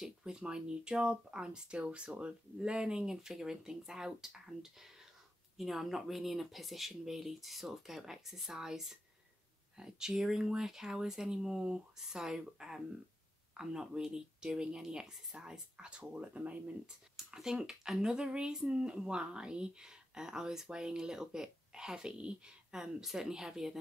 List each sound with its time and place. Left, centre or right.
0.0 s speech: centre
16.8 s speech: centre